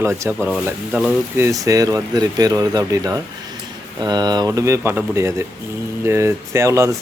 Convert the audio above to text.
வச்சா பரவாயில்ல. இந்த அளவுக்கு சேர் வந்து ரிப்பேர் வருது அப்படின்னா ஒன்றுமே பண்ண முடியாது. தேவையில்லாத.